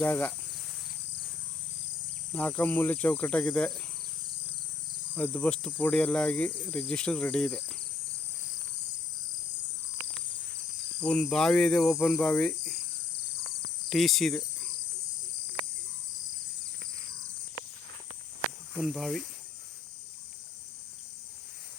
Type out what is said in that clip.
ಜಾಗ ನಾಲ್ಕು ಮೂಲೆ ಚೌಕಟ್ಟಾಗಿದೆ. ಹದ್ದುಬಸ್ತು ಪೋಡಿ ಎಲ್ಲ ಆಗಿ ರಿಜಿಸ್ಟರ್ ರೆಡಿ ಇದೆ. ಒಂದು ಬಾವಿ ಇದೆ, ಓಪನ್ ಬಾವಿ, TC ಇದೆ. ಓಪನ್ ಬಾವಿ.